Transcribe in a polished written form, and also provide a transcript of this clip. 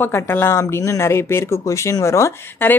கட்டலாம் அப்படின்னு நிறைய பேருக்கு கொஷின் வரும். நிறைய